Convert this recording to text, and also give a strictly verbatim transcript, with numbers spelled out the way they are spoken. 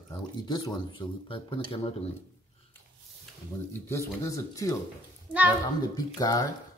I will eat this one. So we put the camera to me. I'm gonna eat this one. This is a teal. No. But I'm the big guy.